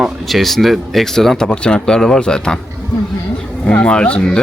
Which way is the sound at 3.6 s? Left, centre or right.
Left.